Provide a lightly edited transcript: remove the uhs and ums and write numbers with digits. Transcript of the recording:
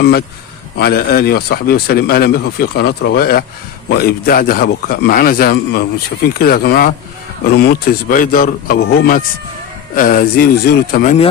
محمد وعلى آله وصحبه وسلم. أهلا بكم في قناة روائع وإبداع دهبك. معانا زي ما شايفين كده يا جماعة ريموت سبايدر أو هوماكس 008.